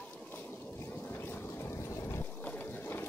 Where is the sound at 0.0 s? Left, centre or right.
Centre.